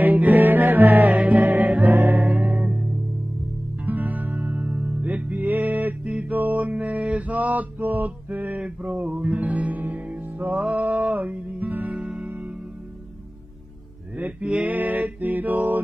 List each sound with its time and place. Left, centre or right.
0.0 s music: right
2.1 s music: centre
3.8 s music: right
6.1 s mantra: right
8.6 s music: right
14.1 s a sound: right
14.6 s music: right